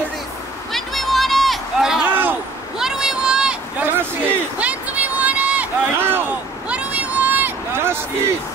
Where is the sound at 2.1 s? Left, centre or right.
Right.